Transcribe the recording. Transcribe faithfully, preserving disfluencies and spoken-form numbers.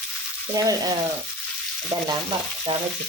പിന്നെ ഇതെല്ലാം വറുക്കാൻ വെച്ചിട്ടുണ്ട്.